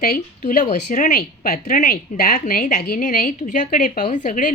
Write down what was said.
ताई, तुला वस्त्र नाही, पात्र नाही, दाग नाही, दागिने नाही. तुझ्याकडे पाहून सगळे.